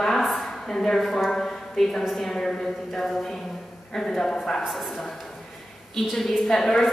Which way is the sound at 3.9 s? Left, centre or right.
Centre.